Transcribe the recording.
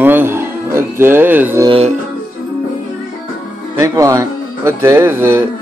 What day is it? Pinkfong, what day is it?